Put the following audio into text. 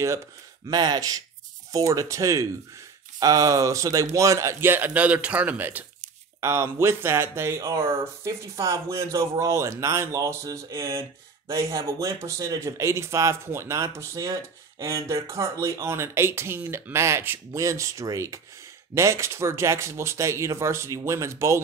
Match 4-2. So they won yet another tournament. With that, they are 55 wins overall and 9 losses, and they have a win percentage of 85.9%, and they're currently on an 18-match win streak. Next for Jacksonville State University women's bowling.